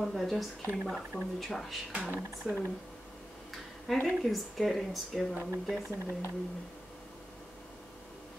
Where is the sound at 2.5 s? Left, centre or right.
Centre.